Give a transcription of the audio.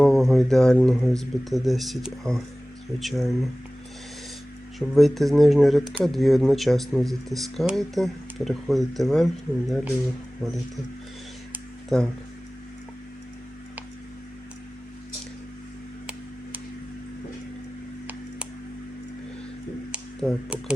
Нового ідеального СБТ-10А, звичайно. Щоб вийти з нижнього рядка, дві одночасно затискаєте, переходите верхню і далі виходите. Так. Так, показав.